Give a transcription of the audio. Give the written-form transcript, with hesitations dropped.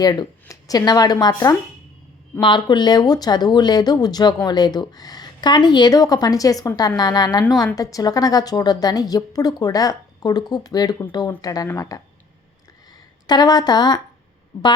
అయ్యాడు. చిన్నవాడు మాత్రం మార్కులు లేవు, చదువు లేదు, ఉద్యోగం లేదు. కానీ ఏదో ఒక పని చేసుకుంటాను నాన్న, నన్ను అంత చులకనగా చూడొద్దని ఎప్పుడు కూడా కొడుకు వేడుకుంటూ ఉంటాడనమాట. తర్వాత.